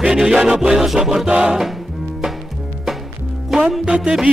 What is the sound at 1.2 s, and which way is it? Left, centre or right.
Music, right.